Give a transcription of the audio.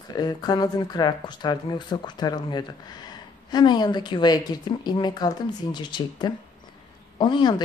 Kanadını kırarak kurtardım. Yoksa kurtarılmıyordu. Hemen yanındaki yuvaya girdim. İlmek aldım, zincir çektim. Onun yanındaki